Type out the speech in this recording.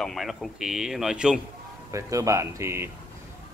Dòng máy lọc không khí nói chung về cơ bản thì.